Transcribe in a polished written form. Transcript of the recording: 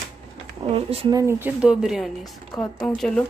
और इसमें नीचे 2 बिरयानी खाता हूँ। चलो।